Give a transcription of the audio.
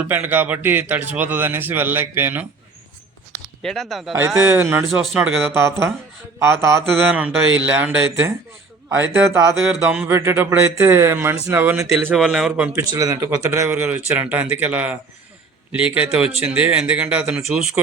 Pant కాబట్టి తడిచిపోతుంది అనేసి వెళ్ళలేకపోయాను. అయితే నడిచి వస్తున్నాడు కదా తాత, ఆ తాతదేనంట ఈ ల్యాండ్ అయితే. అయితే తాతగారు దమ్ము పెట్టేటప్పుడు అయితే మనిషిని ఎవరిని తెలిసే వాళ్ళని ఎవరు పంపించలేదంట. కొత్త డ్రైవర్ గారు వచ్చారంట, అందుకే అలా లీక్ అయితే వచ్చింది. ఎందుకంటే అతను చూసుకో.